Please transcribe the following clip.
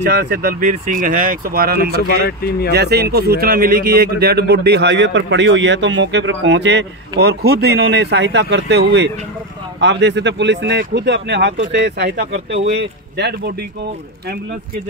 4 से दलबीर सिंह है 112 नंबर के। जैसे इनको सूचना मिली कि एक dead body highway पर पड़ी हुई है तो मौके पर पहुंचे और खुद इन्होंने सहायता करते हुए, आप देख सकते हैं पुलिस ने खुद अपने हाथों से सहायता करते हुए डेड बॉडी को एम्बुलेंस के।